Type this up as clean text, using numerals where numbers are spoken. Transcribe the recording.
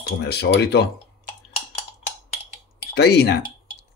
Come al solito. Tahina.